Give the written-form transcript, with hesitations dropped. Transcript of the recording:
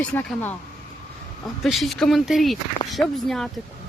На канал. Пишіть коментарі, щоб зняти.